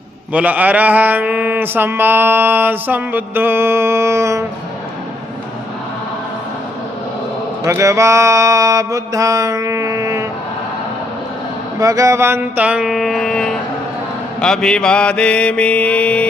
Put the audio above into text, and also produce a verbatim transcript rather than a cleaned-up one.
बोला, अरहं सम्मा संबुद्धो भगवा बुद्धं भगवन्तं अभिवादेमि.